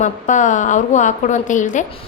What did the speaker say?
ಅಪ್ಪ ಅವ್ರಿಗೂ ಹಾಕ್ಕೊಡು ಅಂತ ಹೇಳಿದೆ.